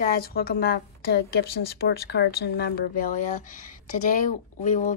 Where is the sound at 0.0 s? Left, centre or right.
Left.